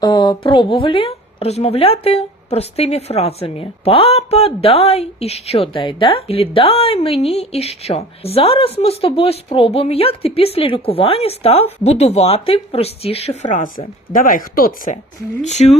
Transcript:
Пробували розмовляти простими фразами. Папа, дай і що дай, да? Или дай мені і що. Зараз ми з тобою спробуємо, як ти після лікування став будувати простіші фрази. Давай, хто це? Чу.